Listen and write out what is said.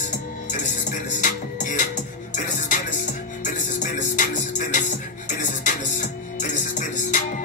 Business is business, yeah. Business is business. Business is business. Business is business. Business is business. Business is business.